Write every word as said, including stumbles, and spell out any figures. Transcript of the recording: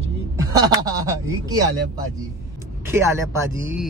ये की हाल है पाजी, की हाल है पाजी।